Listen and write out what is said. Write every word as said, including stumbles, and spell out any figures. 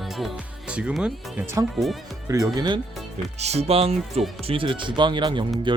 지금은 그냥 창고, 그리고 여기는 주방 쪽, 주인세대 주방이랑 연결.